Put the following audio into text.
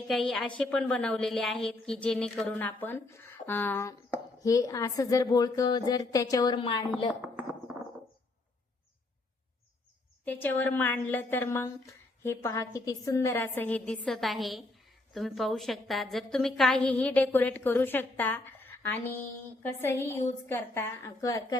काही असे पण बनवलेले आहेत की जेणेकरून आपण हे असं जर बोळकं जर त्याच्यावर मांडलं तर मग हे पहा किती सुंदर असं हे दिसत आहे. तुम्ही पाहू शकता. जर तुम्ही काहीही डेकोरेट करू शकता आणि कसंही यूज करता.